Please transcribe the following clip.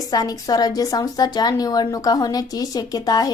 स्थानिक स्वराज्य संस्थांच्या निवडणुका होण्याची शक्यता आहे.